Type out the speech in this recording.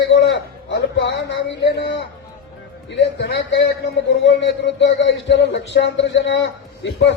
ಅಲ್ಪ ನಾವ್ ಇಲ್ಲೇನ ದನ ಕಾಯಕ್ ನಮ್ಮ ಗುರುಗಳ ನೇತೃತ್ವದಾಗ ಇಷ್ಟೆಲ್ಲ ಲಕ್ಷಾಂತರ ಜನ 20.